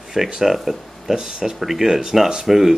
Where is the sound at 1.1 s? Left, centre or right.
Centre.